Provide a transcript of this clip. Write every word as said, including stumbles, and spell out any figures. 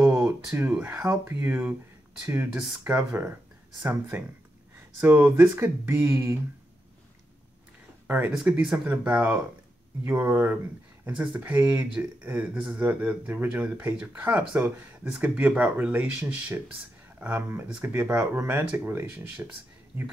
To help you to discover something. So this could be, all right, this could be something about your, and since the page, uh, this is the, the, the originally the Page of Cups, so this could be about relationships. Um, this could be about romantic relationships. You